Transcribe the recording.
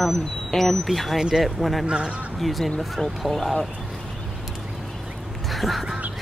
And behind it when I'm not using the full pull out.